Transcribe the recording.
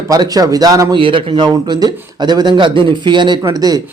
పరీక్ష విధానము ఏ రకంగా ఉంటుంది, అదేవిధంగా దీని ఫీ అనేటువంటిది.